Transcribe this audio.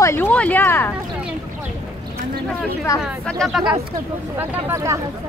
Оля! Пока-пока. Пока-пока.